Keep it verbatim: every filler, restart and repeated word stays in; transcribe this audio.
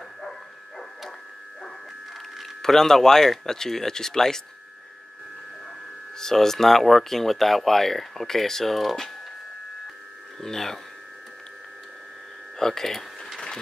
Put it on the wire that you that you spliced. So it's not working with that wire. Okay, so no. Okay.